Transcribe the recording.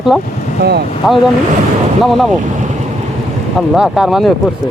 হ্যাঁ। আমি জানি, নামো নামো। আল্লাহ কার মানে করছে।